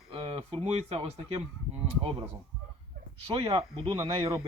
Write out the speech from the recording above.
Формується ось таким образом. Що я буду на неї робити?